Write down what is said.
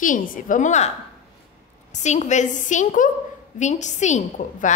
15. Vamos lá. 5 vezes 5, 25.